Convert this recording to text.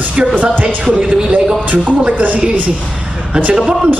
Skirt was that tight she couldn't get the wee leg up. She was going like this easy. And she had the buttons.